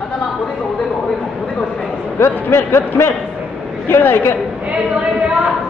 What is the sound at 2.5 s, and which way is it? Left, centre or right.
Speech, left.